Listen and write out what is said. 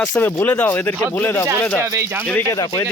আসতে হবে, বলে দাও এদেরকে, বলে দাও, বলে দাও। এদিকে দেখো।